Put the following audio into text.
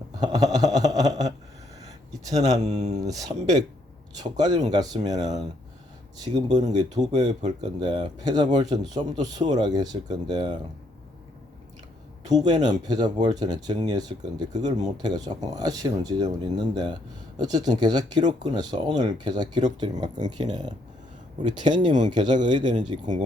2300 초까지만 갔으면은 지금 버는 게 2배 벌 건데 패자부활전도 좀 더 수월하게 했을 건데 2배는 패자부활전에 정리했을 건데 그걸 못해가 조금 아쉬운 지점은 있는데 어쨌든 계좌 기록 끊어서 오늘 계좌 기록들이 막 끊기네. 우리 태연님은 계좌가 어디 되는지 궁금.